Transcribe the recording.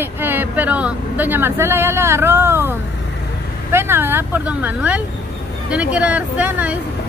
Pero doña Marcela ya le agarró pena, ¿verdad? Por don Manuel. Tiene que ir a dar cena, dice.